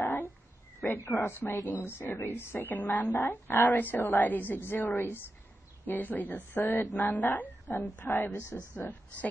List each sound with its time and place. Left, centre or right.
0.7 s a woman's voice: left
1.6 s speech: left
1.9 s speech: left